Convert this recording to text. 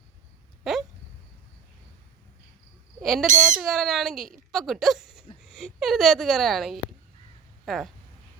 ഏ, എന്റെ ദേഹത്ത് കയറാനാണെങ്കിൽ ഇപ്പം കിട്ടും. എന്റെ ദേഹത്ത് കയറാനാണെങ്കിൽ. ആ.